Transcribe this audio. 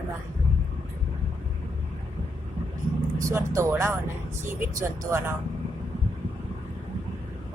ว่า ส่วนตัวเรานะ ชีวิตส่วนตัวเรา